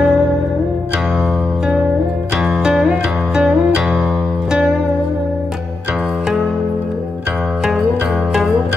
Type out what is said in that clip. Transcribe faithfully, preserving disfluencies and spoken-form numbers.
(no speech)